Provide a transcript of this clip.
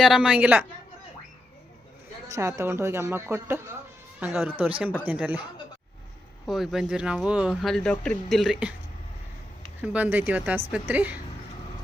ಆರಾಮಾಗಿಲ್ಲ. ಚಹಾ ತೊಗೊಂಡು ಹೋಗಿ ಅಮ್ಮ ಕೊಟ್ಟು ಹಂಗೆ ಅವ್ರಿಗೆ ತೋರ್ಸ್ಕೊಂಡ್ ಬರ್ತೀನಿ ರೀ. ಅಲ್ಲಿ ಹೋಗಿ ಬಂದ್ವಿ ನಾವು. ಅಲ್ಲಿ ಡಾಕ್ಟ್ರ್ ಇದ್ದಿಲ್ಲ ರೀ, ಬಂದೈತಿ ಇವತ್ತು ಆಸ್ಪತ್ರೆ.